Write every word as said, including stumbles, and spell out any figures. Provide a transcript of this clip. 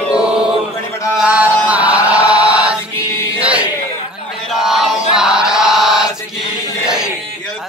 महाराज की जय. खंडेराव महाराज की जय.